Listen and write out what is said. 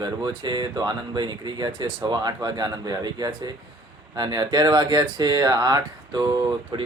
ગરબો છે. તો આનંદભાઈ નીકળી ગયા છે, 8:15 વાગે આનંદભાઈ આવી ગયા છે અને અત્યારે વાગ્યા છે 8. તો થોડી.